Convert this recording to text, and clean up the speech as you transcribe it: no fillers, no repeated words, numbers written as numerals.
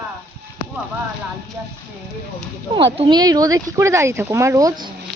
মা, তুমি এই রোদে কি করে দাঁড়িয়ে থাকো মা রোজ?